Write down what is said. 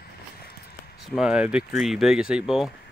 This is my Victory Vegas 8 ball.